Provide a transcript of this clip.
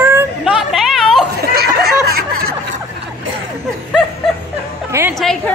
Not now. Can't take her.